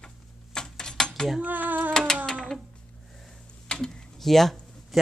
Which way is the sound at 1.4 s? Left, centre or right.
Right.